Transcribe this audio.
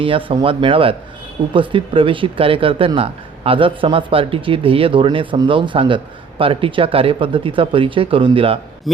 या संवाद मेळाव्यात उपस्थित प्रवेशित कार्यकर्त्यांना आझाद समाज पार्टीची ध्येय धोरणे समजावून सांगत पार्टीच्या कार्यपद्धतीचा परिचय करून दिला.